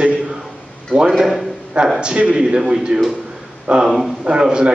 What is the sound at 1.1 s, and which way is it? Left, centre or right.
Speech, centre.